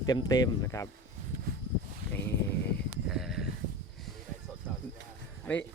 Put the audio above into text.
เต็มๆนะครับ นี่ ไม่